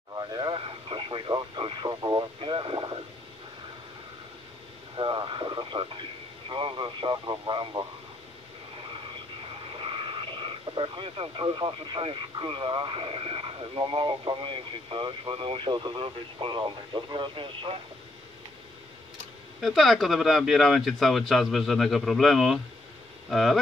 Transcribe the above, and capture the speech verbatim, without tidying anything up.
Nie? Coś mi ostro słabo łapie. Ach, proszę. Co za szablo bambo. Jak mnie ten telefon czasami wkurza, ma mało pamięci coś, będę musiał to zrobić porządek. Odbierasz mnie jeszcze? Tak, odbierałem cię cały czas bez żadnego problemu. Ale